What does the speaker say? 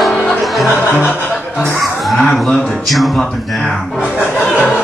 And I love to jump up and down.